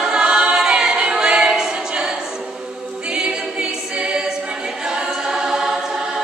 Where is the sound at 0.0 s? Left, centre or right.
Centre.